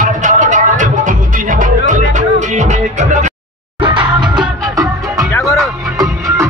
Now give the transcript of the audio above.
क्या करो?